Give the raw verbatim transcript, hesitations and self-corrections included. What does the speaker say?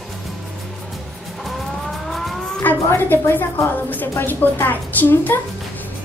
Agora, depois da cola, você pode botar tinta.